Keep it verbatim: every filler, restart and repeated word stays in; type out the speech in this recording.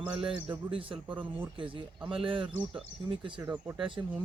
ಆಮೇಲೆ W D sulphur ಒಂದು ಮೂರು ಕೆ ಜಿ, ಆಮೇಲೆ root humic acid, potassium.